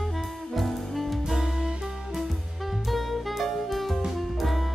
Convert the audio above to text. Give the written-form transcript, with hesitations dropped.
(no speech)